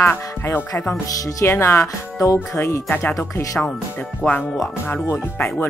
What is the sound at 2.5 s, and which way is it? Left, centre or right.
Speech, left.